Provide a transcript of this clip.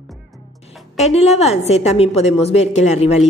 En el avance también podemos ver que la rivalidad